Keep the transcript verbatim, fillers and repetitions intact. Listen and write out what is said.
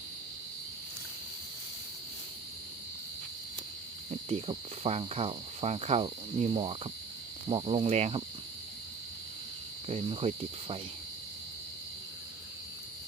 ไม่ติดครับฟางข้าว ฟางข้าวมีหมอกครับ หมอกลงแรงครับ ก็เลยไม่ค่อยติดไฟ